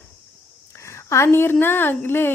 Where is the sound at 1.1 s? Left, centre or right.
Left.